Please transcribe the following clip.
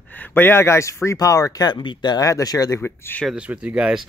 But yeah, guys, free power, can't beat that. I had to share this with you guys.